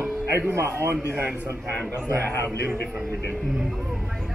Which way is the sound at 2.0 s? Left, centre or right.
Right.